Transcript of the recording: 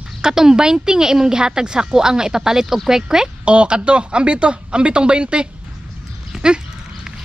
Katong 20 nga imong gihatag sa kuha nga ipapalit og kwek-kwek? Oh, kadto, ambito, ambitong 20.